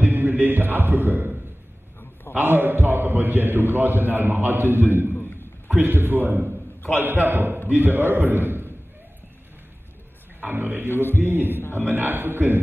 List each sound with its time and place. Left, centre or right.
0.0 s a man's voice: right
10.4 s a man's voice: right
10.9 s a man's voice: left
11.1 s a man's voice: right